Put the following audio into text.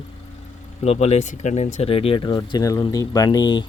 లోపల AC condenser, radiator original ఉంది బండి.